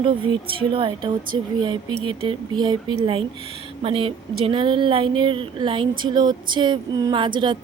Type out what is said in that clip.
ভিড় ছিল। আর এটা হচ্ছে ভিআইপি গেটের ভিআইপি লাইন, মানে জেনারেল লাইনের লাইন ছিল হচ্ছে মাঝরাত।